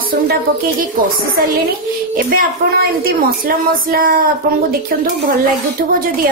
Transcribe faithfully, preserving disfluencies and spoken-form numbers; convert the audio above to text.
ମସରୁମଟା ପକେଇକି କଷି ସାରିଲିଣି। ଏବେ ଆପଣ ଏମିତି ମସଲା ମସଲା ଆପଣଙ୍କୁ ଦେଖନ୍ତୁ ଭଲ ଲାଗୁଥିବ ଯଦି।